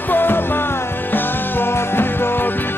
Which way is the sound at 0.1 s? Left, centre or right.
Left.